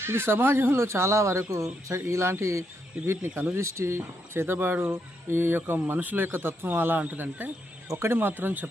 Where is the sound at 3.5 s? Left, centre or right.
Right.